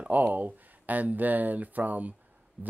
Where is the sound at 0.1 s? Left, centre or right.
Right.